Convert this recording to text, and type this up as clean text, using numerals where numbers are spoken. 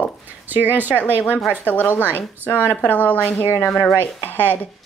So you're going to start labeling parts with a little line. So I'm going to put a little line here and I'm going to write head.